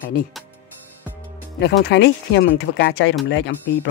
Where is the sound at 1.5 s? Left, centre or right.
Left.